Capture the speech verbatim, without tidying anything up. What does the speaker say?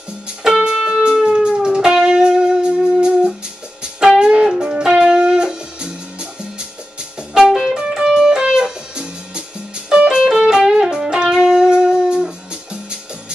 (no speech)